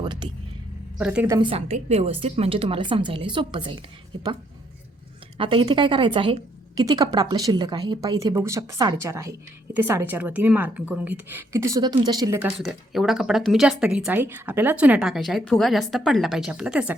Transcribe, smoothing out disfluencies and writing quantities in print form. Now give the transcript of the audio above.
वरती. परत एकदा मी सांगते व्यवस्थित, म्हणजे तुम्हाला समजायलाही सोपं जाईल. हे पहा, आता इथे काय करायचं आहे, किती कपडा आपला शिल्लक आहे हे पहा, इथे बघू शकता 4.5 आहे. इथे 4.5वरती मी मार्किंग करून घेते. कितीसुद्धा तुमचा शिल्लक असू द्या, एवढा कपडा तुम्ही जास्त घ्यायचा आहे. आपल्याला चुन्या टाकायच्या आहेत, फुगा जास्त पडला पाहिजे आपला त्यासाठी.